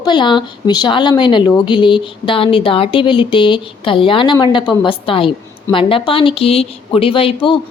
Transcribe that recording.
లోపల విశాలమైన లోగిలి, దాన్ని దాటి వెళితే కళ్యాణ మండపం వస్తాయి. మండపానికి కుడివైపు.